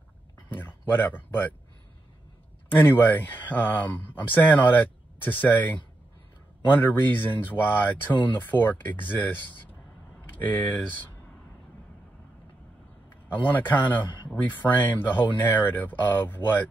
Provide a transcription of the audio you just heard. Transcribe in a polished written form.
You know, whatever. But anyway, I'm saying all that to say one of the reasons why Tune the Fork exists is I want to kind of reframe the whole narrative of what